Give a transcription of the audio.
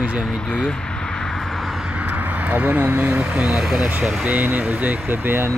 Videoyu. Abone olmayı unutmayın arkadaşlar. Beğeni, özellikle beğen.